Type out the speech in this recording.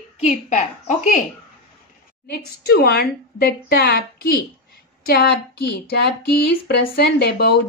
keypad. Okay. Next one, the tab key. Tab key. Tab key is present above.